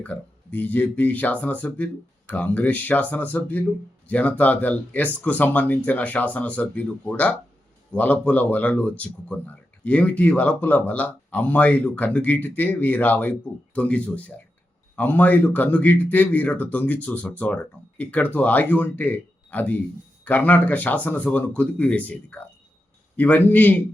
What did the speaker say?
BJP శాసనసభ్యులు, కాంగ్రెస్ శాసనసభ్యులు, జనతాదళ్ ఎస్కు సంబంధించిన శాసనసభ్యులు కూడా వలపుల వలలో చిక్కుకున్నారట. ఏమిటి వలపుల వల? అమ్మాయిలు కన్నుగీటితే వీరా వైపు తొంగి చూశారట. అమ్మాయిలు కన్నుగీటితే వీరటు తొంగి చూడటం. ఇక్కడితో ఆగి ఉంటే అది కర్ణాటక శాసనసభను కుదిపివేసేది కాదు. ఇవన్నీ.